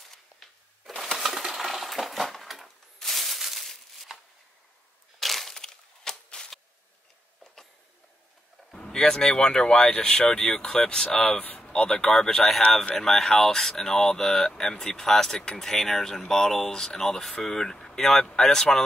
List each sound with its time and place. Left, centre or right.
0.1 s coin: centre
5.2 s crushing: centre
8.7 s speech: centre